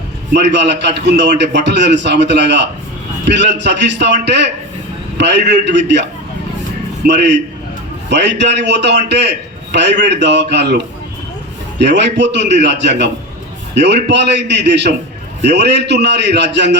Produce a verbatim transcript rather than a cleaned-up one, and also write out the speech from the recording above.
మరి వాళ్ళ కట్టుకుందామంటే బట్టలు లేదని సామెతలాగా పిల్లలు చదివిస్తామంటే ప్రైవేటు విద్య, మరి వైద్యానికి పోతామంటే ప్రైవేట్ దవాఖాన్లు. ఏమైపోతుంది రాజ్యాంగం? ఎవరి పాలైంది ఈ దేశం? ఎవరేళ్తున్నారు ఈ రాజ్యాంగం?